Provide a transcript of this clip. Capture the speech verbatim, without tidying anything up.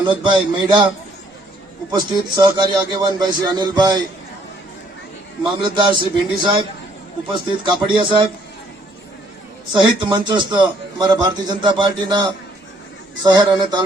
મનોજભાઈ મૈડા, ઉપસ્થિત સહકારી આગેવાન ભાઈ શ્રી અનિલભાઈ, મામલતદાર શ્રી ભીંડી સાહેબ, ઉપસ્થિત કાપડિયા સાહેબ સહિત મંચસ્થ અમારા ભારતીય જનતા પાર્ટીના શહેર અને તાલુકા.